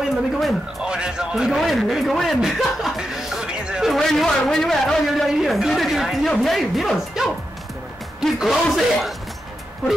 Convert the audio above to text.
In, let me go in. Oh, there's Let me go in. Let me go in. Where you are? Where you at? Oh, you're right here. Dude, yo, behind you, Beatles. Yo. Dude, close it. What are